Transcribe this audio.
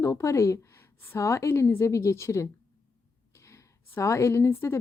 O parayı sağ elinize bir geçirin. Sağ elinizde de.